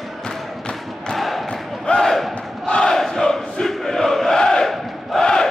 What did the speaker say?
Hey! Ajax, super! Hey!